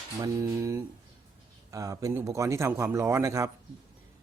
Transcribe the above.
มัน เป็นอุปกรณ์ที่ทำความร้อนนะครับ